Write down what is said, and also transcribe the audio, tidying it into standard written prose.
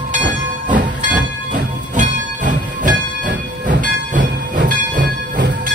(no speech)